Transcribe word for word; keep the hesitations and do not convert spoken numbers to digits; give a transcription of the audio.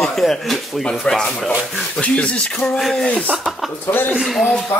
Yeah, look at this bomb though. Jesus Christ! That is all.